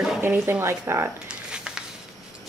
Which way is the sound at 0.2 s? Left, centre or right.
Right.